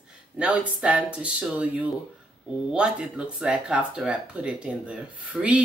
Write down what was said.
Now it's time to show you what it looks like after I put it in the freezer.